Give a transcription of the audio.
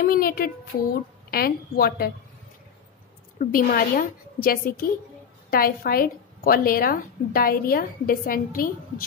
Contaminated food and water. बीमारियां जैसे कि typhoid, cholera, diarrhoea, dysentery.